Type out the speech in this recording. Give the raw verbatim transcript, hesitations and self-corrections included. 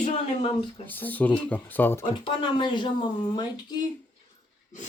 Żony mam skarpetki. Surówka, sałatka. Od pana męża mam majtki.